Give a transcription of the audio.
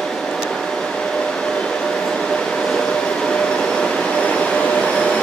(no speech)